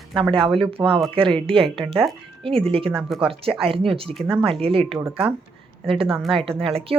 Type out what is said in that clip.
നമ്മുടെ അവലുപ്പുമാവൊക്കെ റെഡി ആയിട്ടുണ്ട്. ഇനി ഇതിലേക്ക് നമുക്ക് കുറച്ച് അരിഞ്ഞു വെച്ചിരിക്കുന്ന മല്ലിയില ഇട്ട് കൊടുക്കാം. എന്നിട്ട് നന്നായിട്ടൊന്ന് ഇളക്കി.